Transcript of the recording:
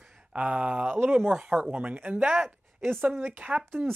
A little bit more heartwarming. And that is something that Captain